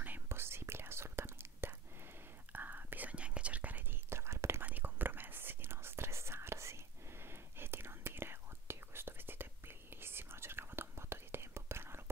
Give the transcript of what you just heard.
Non è impossibile assolutamente. Bisogna anche cercare di trovare prima dei compromessi, di non stressarsi e di non dire oddio questo vestito è bellissimo, lo cercavo da un botto di tempo però non lo